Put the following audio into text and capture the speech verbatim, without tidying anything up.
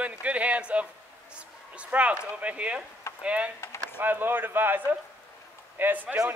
In the good hands of Sprout over here and my Lord Advisor, as Joe.